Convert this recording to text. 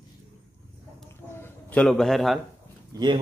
चलो बहरहाल ये।